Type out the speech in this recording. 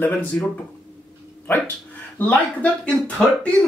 1102, right? Like that, in 13